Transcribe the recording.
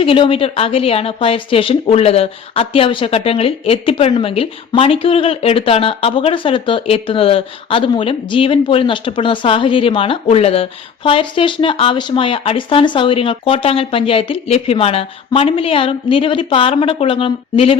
Kilometre അകലെയാണ് fire station ഉള്ളത്. അത്യാവശ്യ ഘട്ടങ്ങളിൽ എത്തിപ്പെടണമെങ്കിൽ മണിക്കൂറുകൾ എടുത്താണ് അപകട സ്ഥലത്ത് എത്തുന്നത്. അതുമൂലം ജീവൻ പോലും നഷ്ടപ്പെടുന്ന സാഹചര്യമാണ് ഉള്ളത്. ഫയർ സ്റ്റേഷന് ആവശ്യമായ അടിസ്ഥാന സൗകര്യങ്ങൾ കോട്ടാങ്ങൽ പഞ്ചായത്തിൽ ലഭ്യമാണ്. മണിമലയാറും നിരവധി പാറമട കുളങ്ങളും നിലവിൽ.